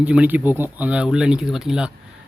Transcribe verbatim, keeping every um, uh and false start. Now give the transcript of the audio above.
அஞ்சு மணிக்கு போகும். அந்த உள்ளே நிற்கிது பார்த்தீங்களா?